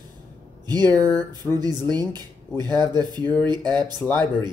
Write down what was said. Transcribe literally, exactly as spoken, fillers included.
Here, through this link, we have the Fiori Apps library.